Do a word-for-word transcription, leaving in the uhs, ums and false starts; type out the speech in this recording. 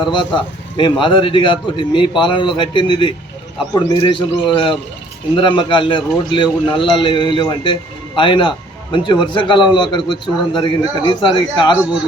తర్వాత మేము మాధవరెడ్డి గారితో మీ పాలనలో కట్టింది ఇది. అప్పుడు మీరు వేసిన రో- ఇందిరమ్మ కాలనీ రోడ్లు లేవు, నల్లాలు లేవు, ఏం లేవు అంటే ఆయన మంచి వర్షాకాలంలో అక్కడికి వచ్చి చూడడం జరిగింది. కనీసానికి కారు పోదు.